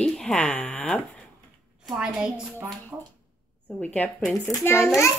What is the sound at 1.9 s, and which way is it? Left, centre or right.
Speech, centre.